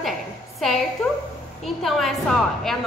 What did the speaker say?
Certo? Então, essa, ó, é a